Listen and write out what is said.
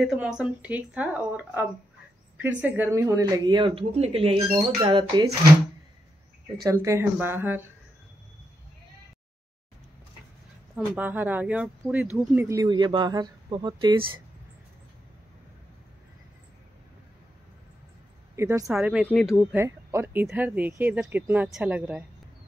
तो मौसम ठीक था और अब फिर से गर्मी होने लगी है और धूप निकली आई है बहुत ज़्यादा तेज़। तो चलते हैं बाहर। हम बाहर आ गए और पूरी धूप निकली हुई है बाहर बहुत तेज़। इधर सारे में इतनी धूप है और इधर देखिए, इधर कितना अच्छा लग रहा है।